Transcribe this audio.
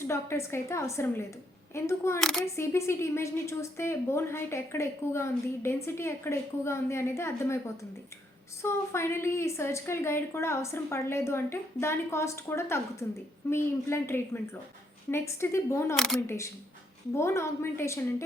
డాక్టర్స్కి అయితే అవసరం లేదు. ఎందుకు అంటే సిబిసిటీ ఇమేజ్ని చూస్తే బోన్ హైట్ ఎక్కడ ఎక్కువగా ఉంది, డెన్సిటీ ఎక్కడ ఎక్కువగా ఉంది అనేది అర్థమైపోతుంది. సో ఫైనలీ ఈ సర్జికల్ గైడ్ కూడా అవసరం పడలేదు అంటే దాని కాస్ట్ కూడా తగ్గుతుంది మీ ఇంప్లాంట్ ట్రీట్మెంట్లో. నెక్స్ట్ ఇది bone augmentation. Bone augmentation అంటే